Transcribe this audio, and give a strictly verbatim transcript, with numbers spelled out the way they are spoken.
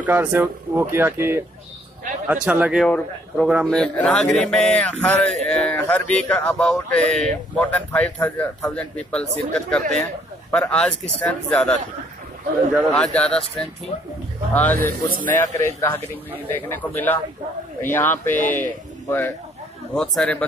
प्रकार से वो किया कि अच्छा लगे और प्रोग्राम में? राहगिरी में हर हर week about more than five thousand people शिरकत करते हैं, पर आज की स्ट्रेंथ ज़्यादा थी, आज ज़्यादा स्ट्रेंथ थी। आज कुछ नया क्रेज राहगिरी में देखने को मिला। यहाँ पे बहुत सारे।